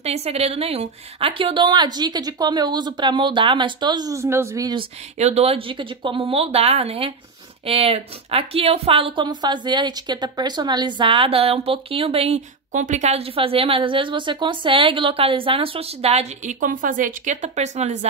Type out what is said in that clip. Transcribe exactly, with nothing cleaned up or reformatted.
Tem segredo nenhum. Aqui eu dou uma dica de como eu uso pra moldar, mas todos os meus vídeos eu dou a dica de como moldar, né? É, aqui eu falo como fazer a etiqueta personalizada, é um pouquinho bem complicado de fazer, mas às vezes você consegue localizar na sua cidade e como fazer a etiqueta personalizada.